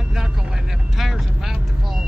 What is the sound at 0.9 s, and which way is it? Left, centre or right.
Vehicle, centre.